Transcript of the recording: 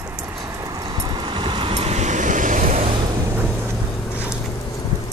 (no speech)